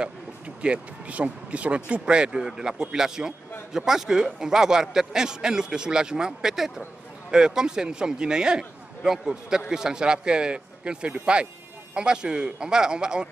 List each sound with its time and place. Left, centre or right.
0.6 s speech: right